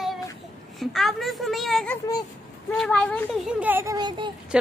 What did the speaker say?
आपने सुना ही होगा, उसमें मेरे भाई बहन ट्यूशन गए थे।